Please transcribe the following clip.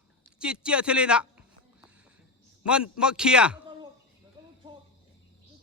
Ciaj ciaj thiaj li ntawd. Muab khiav.